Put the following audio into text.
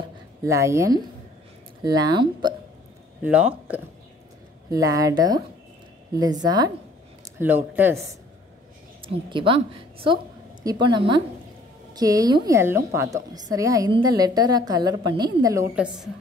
Lion, lamp, lock, ladder, lizard, lotus. ஓகேவா? So இப்போ நம்ம கேயும் எல்லும் பார்த்தோம், சரியா? இந்த லெட்டரை கலர் பண்ணி இந்த லோட்டஸ்.